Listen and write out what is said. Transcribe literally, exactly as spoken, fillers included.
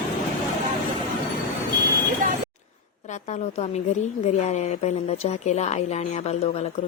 तर आता आलो होतो आम्ही घरी. घरी आले, पहिल्यांदा चहा केला आईला आणि आबाला दोघाला करून.